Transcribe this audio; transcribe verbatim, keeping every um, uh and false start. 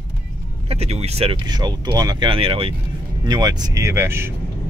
Hát egy újszerű kis autó, annak ellenére, hogy nyolc éves.